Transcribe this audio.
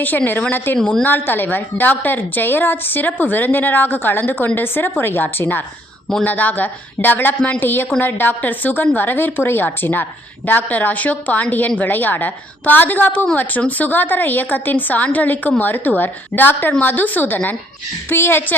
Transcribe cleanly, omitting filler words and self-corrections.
நிறுவனத்தின் முன்னாள் தலைவர் டாக்டர் ஜெயராஜ் சிறப்பு விருந்தினராக கலந்து கொண்டு சிறப்புரையாற்றினார். முன்னதாக டெவலப்மெண்ட் இயக்குநர் டாக்டர் சுகன் வரவேற்புரையாற்றினார். டாக்டர் அசோக் பாண்டியன் விளையாட பாதுகாப்பு மற்றும் சுகாதார இயக்கத்தின் சான்றளிக்கும் மருத்துவர் டாக்டர் மதுசூதனன், PH.